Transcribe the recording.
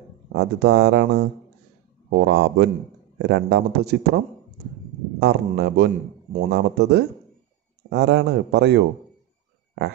ആദ്യത്തെ ആരാണ്? ഹുറാബുൻ. രണ്ടാമത്തെ ചിത്രം അർണബുൻ. മൂന്നാമത്തത് ആരാണ്? പറയൂ.